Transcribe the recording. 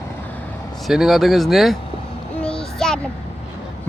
Senin adınız ne? Nisan'ım.